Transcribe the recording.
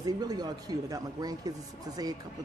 They really are cute. I got my grandkids to say a couple of